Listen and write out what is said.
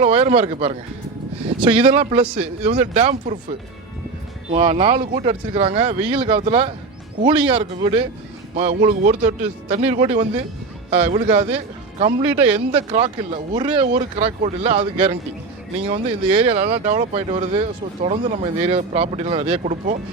உயரமாக இருக்குது பாருங்கள். ஸோ இதெல்லாம் ப்ளஸ்ஸு. இது வந்து டேம் ப்ரூஃபு. 4 கோட்டு அடிச்சிருக்கிறாங்க. வெயில் காலத்தில் கூலிங்காக இருக்கும் வீடு. உங்களுக்கு ஒரு தொட்டு தண்ணீர் கோட்டி வந்து விழுகாது. கம்ப்ளீட்டாக எந்த கிராக் இல்லை, ஒரே ஒரு கிராக் கோட் இல்லை, அது கேரண்டி. நீங்கள் வந்து இந்த ஏரியா நல்லா டெவலப் ஆகிட்டு வருது. ஸோ தொடர்ந்து நம்ம இந்த ஏரியா ப்ராப்பர்ட்டிலாம் நிறைய கொடுப்போம்.